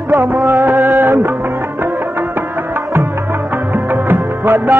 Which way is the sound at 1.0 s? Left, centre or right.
Right.